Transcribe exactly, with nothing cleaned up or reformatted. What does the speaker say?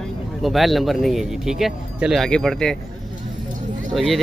Mobile number नहीं है जी, ठीक है। चलो आगे बढ़ते हैं। तो ये।